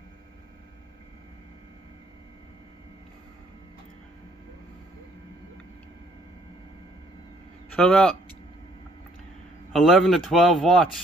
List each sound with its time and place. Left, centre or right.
7.7 s a man's voice: centre
9.7 s a man's voice: centre